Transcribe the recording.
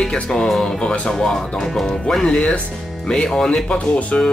Qu'est-ce qu'on va recevoir? Donc on voit une liste, mais on n'est pas trop sûr.